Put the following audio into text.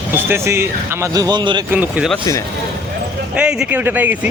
খুঁজতেছি আমার দুই বন্ধুরে, কিন্তু খুঁজে পাচ্ছি না। এই যে কেউটা পেয়ে গেছি।